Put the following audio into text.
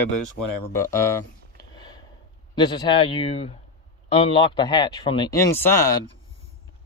Caboose, whatever. But this is how you unlock the hatch from the inside.